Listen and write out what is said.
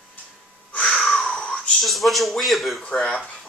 It's just a bunch of weeaboo crap.